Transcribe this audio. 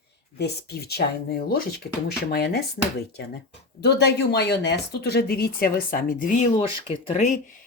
Десь пів чайної ложечки, тому що майонез не витягне. Додаю майонез. Тут уже дивіться ви самі: 2 ложки, три.